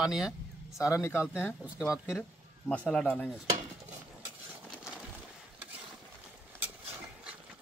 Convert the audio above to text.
पानी है सारा निकालते हैं, उसके बाद फिर मसाला डालेंगे इसमें।